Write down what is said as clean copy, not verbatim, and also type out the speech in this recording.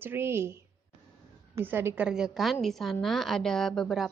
3. Bisa dikerjakan, di sana ada beberapa.